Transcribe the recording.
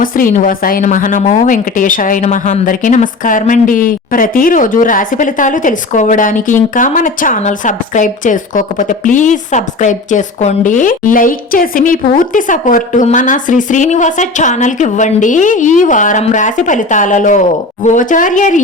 శ్రీనివాసాయ నమః. నమో వెంకటేశాయ నమః. అందరికీ నమస్కారం అండి. ప్రతిరోజు రాశి ఫలితాలు తెలుసుకోవడానికి ఇంకా మన ఛానల్ సబ్స్క్రైబ్ చేసుకోకపోతే ప్లీజ్ సబ్స్క్రైబ్ చేసుకోండి. లైక్ చేసి మీ పూర్తి సపోర్ట్ మన శ్రీ శ్రీనివాస ఛానల్ కి ఇవ్వండి. ఈ వారం రాశి ఫలితాలలో గోచార్య.